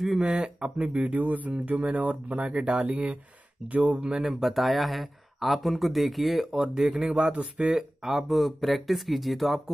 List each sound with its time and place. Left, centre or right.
0.2 s speech: right
1.1 s speech: right
3.6 s speech: right
4.2 s speech: centre
6.5 s speech: centre
7.3 s speech: right
8.0 s speech: centre
8.3 s speech: centre